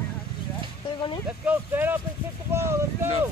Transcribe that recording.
Let's go, set up and kick the ball. Let's go.